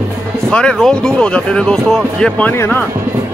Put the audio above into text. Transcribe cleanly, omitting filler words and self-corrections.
सारे रोग दूर हो जाते थे दोस्तों। ये पानी है ना,